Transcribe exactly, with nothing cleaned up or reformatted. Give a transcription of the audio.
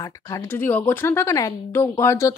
খাট যদি অগোছানো থাকে না, একদম ঘর যত।